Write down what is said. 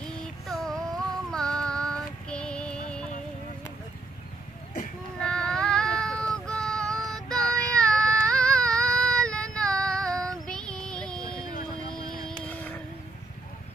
তোমাকে। নাও গো দয়াল নবী।